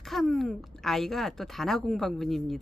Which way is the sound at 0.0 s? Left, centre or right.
Centre.